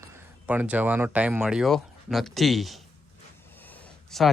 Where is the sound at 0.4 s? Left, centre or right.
Centre.